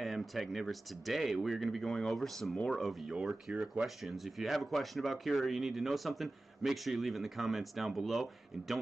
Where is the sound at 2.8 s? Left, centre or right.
Centre.